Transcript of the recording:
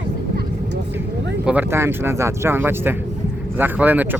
Повертаємося назад. Вже, вон, бачите, за хвилиночок.